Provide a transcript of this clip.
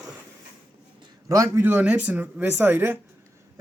Rank videolarının hepsini vesaire.